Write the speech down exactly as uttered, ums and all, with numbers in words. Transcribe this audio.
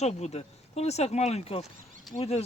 Що буде? То лисак маленько буде.